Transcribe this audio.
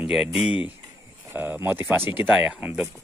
Menjadi motivasi kita ya untuk.